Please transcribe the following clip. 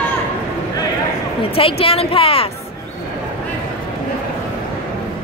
You take down and pass.